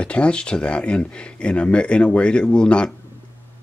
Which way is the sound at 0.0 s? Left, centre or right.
Left.